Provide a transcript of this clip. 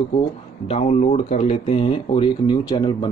को डाउनलोड कर लेते हैं और एक न्यू चैनल बना।